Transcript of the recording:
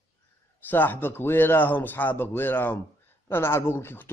صاحبك وين راهم؟ صحابك وين راهم؟ أنا نعرفوكم كي كنتو.